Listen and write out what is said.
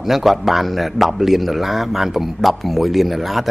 ហ្នឹងគាត់បាន10លានដុល្លារបាន16លានដុល្លារ។